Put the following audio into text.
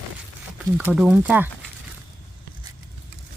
ผึ้งเขาดงจ้า